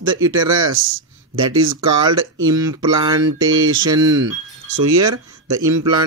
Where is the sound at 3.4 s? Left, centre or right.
Right.